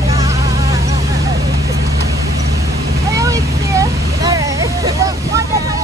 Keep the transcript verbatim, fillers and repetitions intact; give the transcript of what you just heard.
Are you here? Alright.